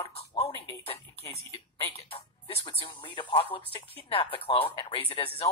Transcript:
Cloning Nathan in case he didn't make it. This would soon lead Apocalypse to kidnap the clone and raise it as his own.